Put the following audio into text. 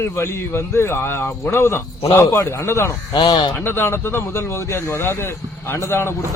வழி வந்து உணவு தான், சாப்பாடு, அன்னதானம். அன்னதானத்தை தான் முதல் பகுதியா இருக்கும். அதாவது அன்னதானம் கொடுத்தா.